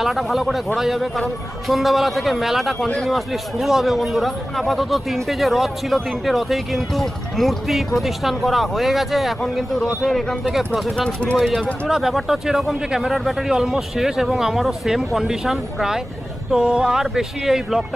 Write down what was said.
মেলাটা ভালো করে ঘোরা যাবে, কারণ সন্ধ্যাবেলা থেকে মেলাটা কন্টিনিউয়াসলি শুরু হবে বন্ধুরা। আপাতত তিনটে যে রথ ছিল, তিনটে রথেই কিন্তু মূর্তি প্রতিষ্ঠান করা হয়ে গেছে। এখন কিন্তু রথের এখান থেকে প্রসেশন শুরু হয়ে যাবে। বন্ধুরা, ব্যাপারটা হচ্ছে এরকম যে ক্যামেরার ব্যাটারি অলমোস্ট শেষ এবং আমারও সেম কন্ডিশন প্রায়। তো আর বেশি এই ব্লগটা।